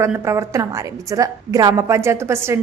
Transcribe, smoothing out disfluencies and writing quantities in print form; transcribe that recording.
തുറന്ന് പ്രവർത്തനം ആരംഭിച്ചത്. ഗ്രാമപഞ്ചായത്ത് പ്രസിഡന്റ്.